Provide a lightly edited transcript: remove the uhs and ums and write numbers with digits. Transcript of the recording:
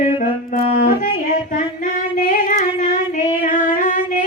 நன்னா. தன்னானே நானே நானே.